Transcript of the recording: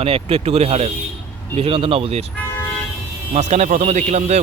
মানে একটু একটু গরি হাডের, বিশেষ গরি নবদির। মাঝখানে প্রথমে দেখিলাম যে।